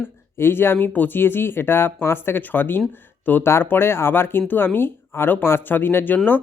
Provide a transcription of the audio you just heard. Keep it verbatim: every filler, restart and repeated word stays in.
এই যে আমি পচিয়েছি এটা পাঁচ থেকে ছ দিন, তো তারপরে আবার কিন্তু আমি আরও পাঁচ ছ দিনের জন্য।